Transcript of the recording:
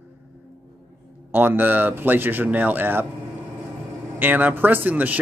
On the PlayStation Now app. And I'm pressing the